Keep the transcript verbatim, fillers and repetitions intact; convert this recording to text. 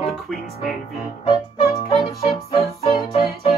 The Queen's Navy. But that kind of ship so suited.